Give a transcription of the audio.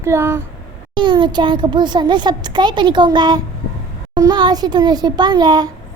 எங்கள் சேனலுக்கு புதுசாக இருந்தால் சப்ஸ்கிரைப் பண்ணிக்கோங்க. ரொம்ப ஆசை பாருங்க.